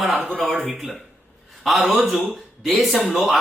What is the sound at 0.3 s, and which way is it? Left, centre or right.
A man's voice, centre.